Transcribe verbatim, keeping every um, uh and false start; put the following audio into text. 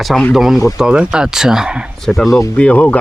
দমন করতে হবে। আচ্ছা। সেটা লোক দিয়ে হোক।